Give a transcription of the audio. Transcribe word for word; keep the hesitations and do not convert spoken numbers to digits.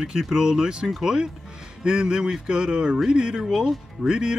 To keep it all nice and quiet. And then we've got our radiator wall, radiator.